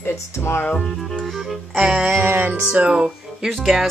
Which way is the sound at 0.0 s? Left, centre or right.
Left.